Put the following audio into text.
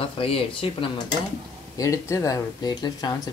Fry ஆகிடுச்சு. இப்போ நம்ம அதை எடுத்து வேறு ஒரு பிளேட்டில் ட்ரான்ஸ்ஃபர்.